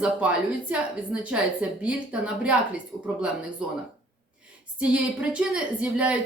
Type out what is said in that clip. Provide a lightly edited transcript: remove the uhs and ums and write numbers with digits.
Запалюються, відзначається біль та набряклість у проблемних зонах. З цієї причини з'являються